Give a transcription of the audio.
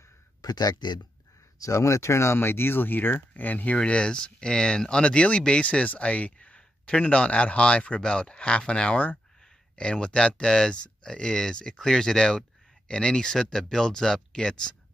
protected. So I'm going to turn on my diesel heater, and here it is. And on a daily basis, I turn it on at high for about half an hour. And what that does is it clears it out, and any soot that builds up gets